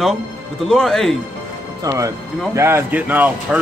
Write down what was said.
But the Lord, hey, I'm talking about, you know, guys getting all personal.